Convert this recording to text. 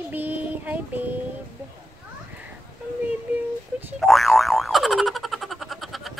Baby. Hi, babe. Hi, baby. Kuchi, kuchi.